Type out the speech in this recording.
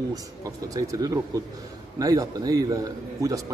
2007 tüdrukud, näidata neile, kuidas.